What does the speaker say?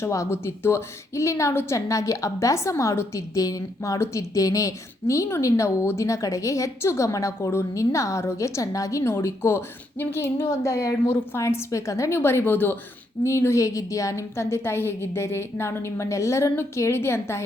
ವಾಗುತ್ತಿತ್ತು. ಇಲ್ಲಿ ನಾನು ಚೆನ್ನಾಗಿ ಅಭ್ಯಾಸ ಮಾಡುತ್ತಿದ್ದೇನೆ. ನೀನು ನಿನ್ನ ಓದಿನ ಕಡೆಗೆ ಹೆಚ್ಚು ಗಮನ ಕೊಡು. ನಿನ್ನ ಆರೋಗ್ಯ ಚೆನ್ನಾಗಿ ನೋಡಿಕೋ. ನಿಮಗೆ ಇನ್ನೂ ಒಂದು ಎರಡು ಮೂರು ಪಾಯಿಂಟ್ಸ್ ಬೇಕಂದರೆ ನೀವು ಬರಿಬೋದು. ನೀನು ಹೇಗಿದ್ದೀಯಾ, ನಿಮ್ಮ ತಂದೆ ತಾಯಿ ಹೇಗಿದ್ದಾರೆ, ನಾನು ನಿಮ್ಮನ್ನೆಲ್ಲರನ್ನೂ ಕೇಳಿದೆ ಅಂತ.